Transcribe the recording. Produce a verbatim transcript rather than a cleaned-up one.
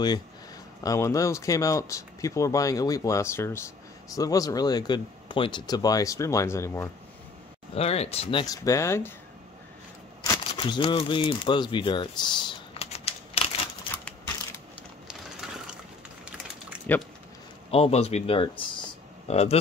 Uh, when those came out, people were buying Elite Blasters, so there wasn't really a good point to buy Streamlines anymore. Alright, next bag. Presumably Buzz Bee darts. Yep, all Buzz Bee darts. Uh, this